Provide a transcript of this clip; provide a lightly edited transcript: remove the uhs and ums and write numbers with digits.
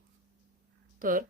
तर.